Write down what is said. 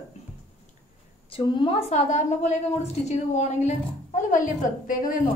ചുമ്മാ സാധാരണ പോലെയൊക്കെ അങ്ങോട്ട് സ്റ്റിച്ച് ചെയ്ത് പോകണമെങ്കിൽ അതിൽ വലിയ പ്രത്യേകതയൊന്നും.